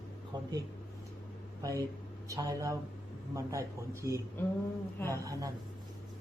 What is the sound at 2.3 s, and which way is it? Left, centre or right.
Speech, centre.